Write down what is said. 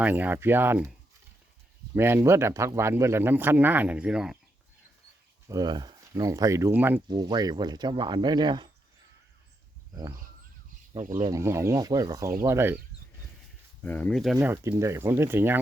หญ้าเพียน แม่นเบิดอะผักหวานเบิดละน้ำคันหน้านั่นพี่น้อง เออน้องไผ่ดูมันปลูกไว้พุ่นล่ะเจ้าว่าอันใดเนี่ย เออ เราก็ล้อมหัวงัวควายกับเขาว่าได้ เออมีแต่แนวกินได้ผมถึงสิย่าง